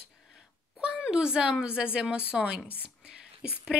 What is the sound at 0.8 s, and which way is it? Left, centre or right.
A woman's voice, centre.